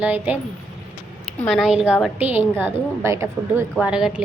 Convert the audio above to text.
అయితే మన ఆయిల్ కాబట్టి ఏం కాదు, బయట ఫుడ్ ఎక్కువ అరగట్లేదు.